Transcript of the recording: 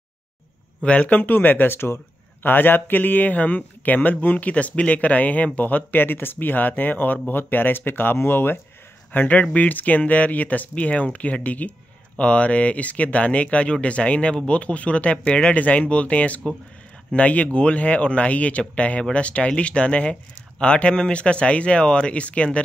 Welcome to mega store. आज आपके लिए हम कैमल बून की तस्बीह लेकर आए हैं। बहुत प्यारी तस्बीहात हैं और बहुत प्यारा इस पर काम हुआ हुआ है। 100 बीड्स के अंदर ये तस्बीह है ऊँट की हड्डी की, और इसके दाने का जो डिज़ाइन है वो बहुत खूबसूरत है। पेड़ा डिज़ाइन बोलते हैं इसको। ना ये गोल है और ना ही ये चपटा है, बड़ा स्टाइलिश दाना है। 8 mm इसका साइज़ है और इसके अंदर।